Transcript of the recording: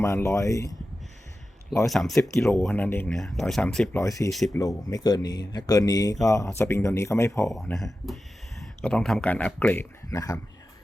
มาณ130กิโลเท่านั้นเองนะ130 140โลไม่เกินนี้ ถ้าเกินนี้ก็สปริงตัวนี้ก็ไม่พอนะฮะ ก็ต้องทำการอัปเกรดนะครับ